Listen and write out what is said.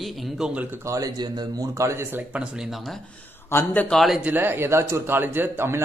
எங்கே உங்களுக்கு காலேஜ், அந்த 3 காலேஜை செலக்ட் பண்ண சொல்லியிருந்தாங்க. அந்த காலேஜில் ஏதாச்சும் ஒரு காலேஜை தமிழ்நாடு.